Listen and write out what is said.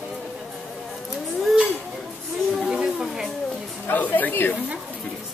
This is for her. Oh, thank you.